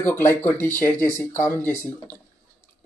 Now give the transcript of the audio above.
ఒక లైక్ కొట్టి, షేర్ చేసి, కామెంట్ చేసి.